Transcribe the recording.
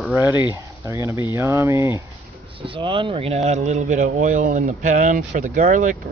Ready. They're gonna be yummy. This is on. We're gonna add a little bit of oil in the pan for the garlic.